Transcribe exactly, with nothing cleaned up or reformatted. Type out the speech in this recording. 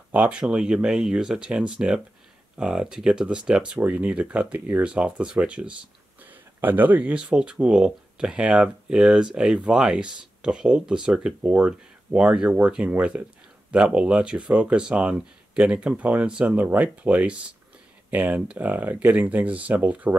Optionally, you may use a tin snip uh, to get to the steps where you need to cut the ears off the switches. Another useful tool to have is a vise to hold the circuit board while you're working with it. That will let you focus on getting components in the right place and uh, getting things assembled correctly.